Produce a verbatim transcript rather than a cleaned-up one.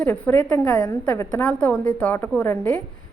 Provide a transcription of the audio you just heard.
విపరీతంగా ఎంత విత్తనాలతో ఉంది తోటకూర అండి.